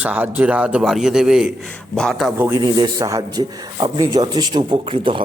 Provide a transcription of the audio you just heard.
সাহায্যের হাত বাড়িয়ে দেবে। ভাতা ভগিনীদের সাহায্যে আপনি যথেষ্ট উপকৃত হবেন।